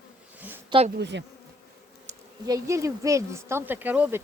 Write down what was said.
Так, друзі, я еле виліз, там таке робить.